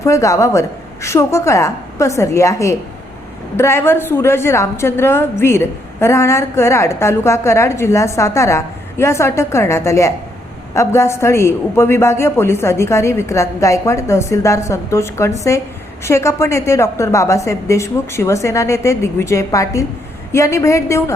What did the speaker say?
गावावर शोककळा पसरली आहे. ड्रायव्हर सूरज रामचंद्र वीर, राहणार कराड, तालुका कराड, जिल्हा सातारा यास अटक करण्यात आली आहे. अपघातस्थळी उपविभागीय पोलीस अधिकारी विक्रांत गायकवाड, तहसीलदार संतोष कणसे, शेकाप नेते डॉक्टर बाबासाहेब देशमुख, शिवसेना नेते दिग्विजय पाटील यांनी भेट देऊन.